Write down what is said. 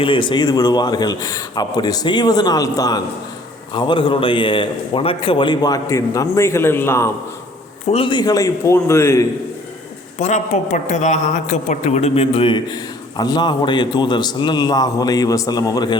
செய்து விடுவார்கள். அப்படி செய்வதனால்தான் அவர்களுடைய வணக்க வழிபாட்டின் நன்மைகள் எல்லாம் புழுதிகளை போன்று பரப்பப்பட்டதாக ஆக்கப்பட்டு விடும் என்று அல்லாஹுடைய தூதர் ஸல்லல்லாஹு அலைஹி வஸல்லம் அவர்கள்.